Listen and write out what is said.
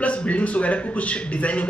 Plus buildings वगैरह को कुछ डिजाइन।